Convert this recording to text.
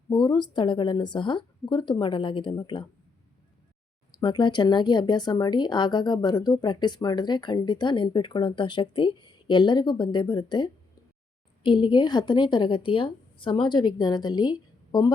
ಮೂರು ಸ್ಥಳಗಳನ್ನು ಸಹ ಗುರುತು ಮಾಡಲಾಗಿದೆ ಮಕ್ಕಳ. ಮಕ್ಕಳ, ಚೆನ್ನಾಗಿ ಅಭ್ಯಾಸ ಮಾಡಿ, ಆಗಾಗ ಬರೆದು ಪ್ರಾಕ್ಟೀಸ್ ಮಾಡಿದ್ರೆ ಖಂಡಿತ ನೆನ್ಪಿಟ್ಕೊಳ್ಳೋಂಥ ಶಕ್ತಿ ಎಲ್ಲರಿಗೂ ಬಂದೇ ಬರುತ್ತೆ. ಇಲ್ಲಿಗೆ 10ನೇ ತರಗತಿಯ ಸಮಾಜ ವಿಜ್ಞಾನದಲ್ಲಿ 9.